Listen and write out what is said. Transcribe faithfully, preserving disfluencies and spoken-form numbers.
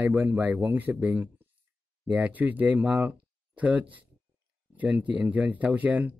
By Wong Shiping. They are Tuesday, March third, twenty and twenty thousand.